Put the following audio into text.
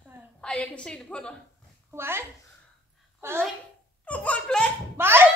Ej, jeg kan se det på dig. Mig? Hvad? Du får en plet! Mig?